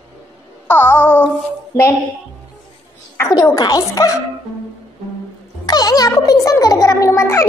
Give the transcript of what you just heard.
Oh, Beb, aku di UKS kah? Kayaknya aku pingsan gara-gara minuman tadi.